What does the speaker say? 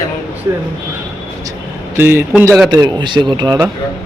তো কোন জায়গাতে হয়েছে ঘটনাটা?